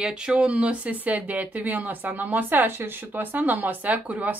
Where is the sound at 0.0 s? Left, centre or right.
Centre.